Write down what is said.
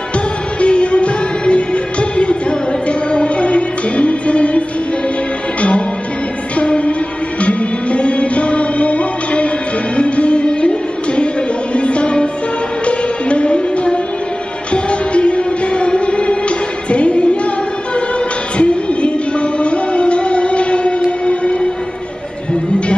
不要不要不要走來走去，請珍惜我的心。如明白我繼續情願熱戀這個容易受傷的女人。不要等，這一刻請熱吻。